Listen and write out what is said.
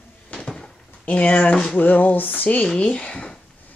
And we'll see.